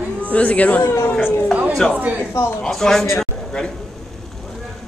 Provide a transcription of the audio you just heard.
It was a good one. Okay. So, let's go ahead and turn. Ready?